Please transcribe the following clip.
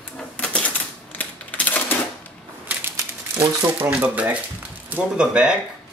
Also from the back, go to the back.